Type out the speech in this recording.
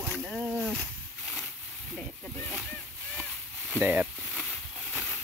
อันเด้อ แดดก็แดด แดด